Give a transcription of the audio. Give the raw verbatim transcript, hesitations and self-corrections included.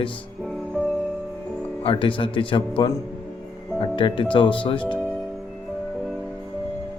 आठी साती छप्पन, अठ्ठे अठ्ठे चौसष्ट.